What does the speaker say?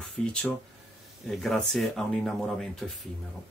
Ufficio grazie a un innamoramento effimero.